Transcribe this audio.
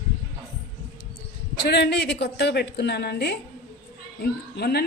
చూడండి, ఇది కొత్తగా పెట్టుకున్నానండి. మొన్న.